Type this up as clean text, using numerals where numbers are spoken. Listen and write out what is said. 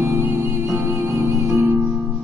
(no speech)